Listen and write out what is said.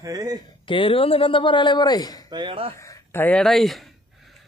കേറി വന്നിട്ട് എന്താ പറയാളേ പറയ്, ടയേർഡായി.